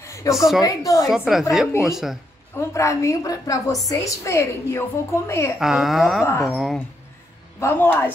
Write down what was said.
Eu comprei dois. Só pra ver, moça? Um pra mim, pra vocês verem. E eu vou comer. Ah, bom. Vamos lá.